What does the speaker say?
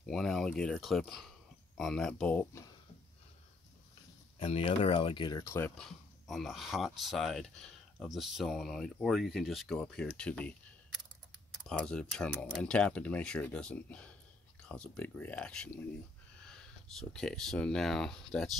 One alligator clip on that bolt and the other alligator clip on the hot side of the solenoid, or you can just go up here to the positive terminal and tap it to make sure it doesn't cause a big reaction when you. So, okay, so now that's